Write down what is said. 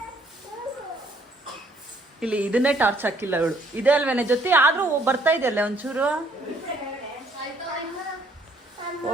ಇಲ್ಲಿ ಇದನ್ನೇ ಟಾರ್ಚ್ ಹಾಕಿಲ್ಲ ಇವಳು. ಇದೆ ಅಲ್ವೇನೆ ಜೊತೆ? ಆದ್ರೂ ಬರ್ತಾ ಇದೆಯಲ್ಲ ಒಂಚೂರು.